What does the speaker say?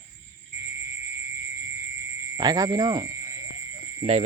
ไปครับพี่น้อง ได้